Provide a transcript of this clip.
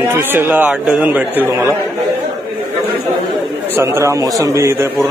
2500ला 8 dozen भेटतील तुम्हाला. संत्रा, मोसंबी इथे पूर्ण.